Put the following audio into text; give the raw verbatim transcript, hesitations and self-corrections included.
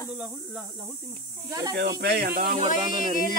Las, las, las últimas. Es que don Pey andaban guardando energía.